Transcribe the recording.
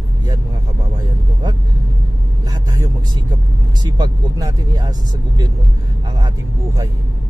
Yan mga kababayan ko, ha? Lahat tayo magsipag, huwag natin iasa sa gobyerno ang ating buhay.